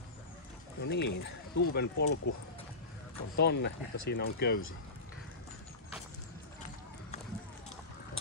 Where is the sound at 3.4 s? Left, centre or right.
Left.